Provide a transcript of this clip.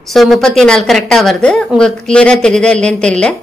So 34 கரெக்டாக வருது. உங்களுக்கு கிளியராக தெரியுதா இல்லைன்னு தெரியல.